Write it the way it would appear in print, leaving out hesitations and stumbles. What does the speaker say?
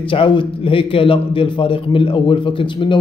تعاود الهيكله ديال الفريق من الأول. فكنتمناو.